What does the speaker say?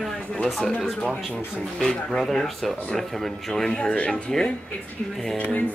Alyssa is watching some Big Brother, so I'm gonna come and join her in here, and